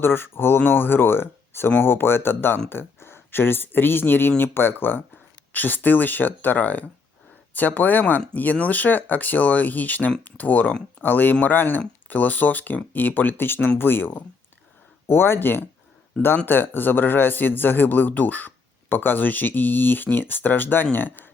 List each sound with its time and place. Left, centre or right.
0.0 s a man's voice: left